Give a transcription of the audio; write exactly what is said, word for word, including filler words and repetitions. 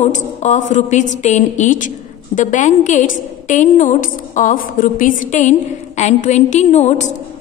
Notes of rupees ten each. The bank gets ten notes of rupees ten and twenty notes.